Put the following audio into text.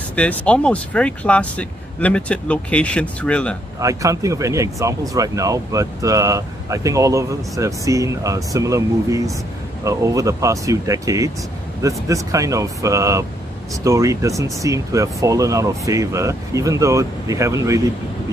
This almost very classic limited location thriller. I can't think of any examples right now, but I think all of us have seen similar movies over the past few decades. This kind of story doesn't seem to have fallen out of favor, even though they haven't really